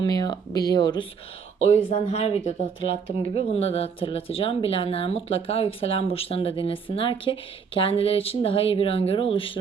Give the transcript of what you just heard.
Yapamayabiliyoruz. O yüzden her videoda hatırlattığım gibi bunda da hatırlatacağım. Bilenler mutlaka yükselen burçlarını da dinlesinler ki kendileri için daha iyi bir öngörü oluşturabilirler.